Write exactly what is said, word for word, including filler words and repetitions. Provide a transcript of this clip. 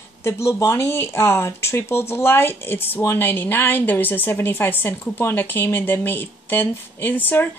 The Blue Bunny uh, Triple Delight, it's one ninety-nine. There is a seventy-five cent coupon that came in the May tenth insert.